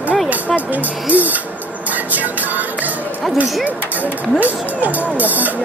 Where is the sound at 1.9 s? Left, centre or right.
Right.